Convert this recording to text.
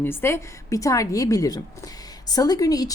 Biter diyebilirim. Salı günü için.